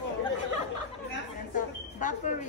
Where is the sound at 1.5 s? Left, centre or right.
Left.